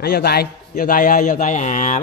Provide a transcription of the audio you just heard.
Vô tay, vô tay ơi, vô tay à.